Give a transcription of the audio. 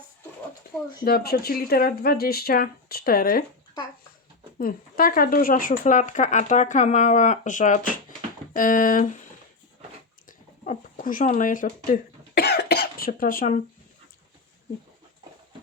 Tu otworzyć. Dobrze, czyli teraz 24. Tak. Taka duża szufladka, a taka mała rzecz. Obkurzone jest od tych. Przepraszam.